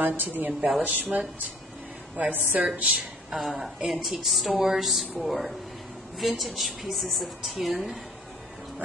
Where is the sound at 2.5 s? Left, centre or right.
Right.